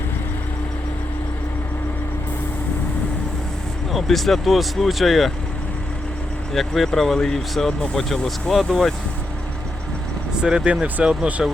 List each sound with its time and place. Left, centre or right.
3.9 s speech: centre
6.5 s speech: centre
10.3 s speech: centre